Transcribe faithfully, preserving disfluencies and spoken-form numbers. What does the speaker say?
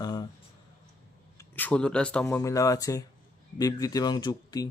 ষোলোটা স্তম্ভ মেলাও আছে, বিবৃতি এবং যুক্তি।